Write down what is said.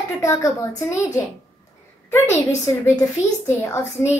To talk about St. Adrian. Today we celebrate the feast day of St.